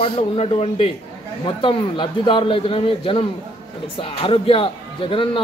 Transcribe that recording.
ఉన్నటువంటి మొత్తం లబ్ధిదారులు అయితేనేమి, జనం ఆరోగ్య జగనన్న.